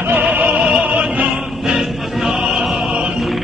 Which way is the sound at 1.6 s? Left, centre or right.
Centre.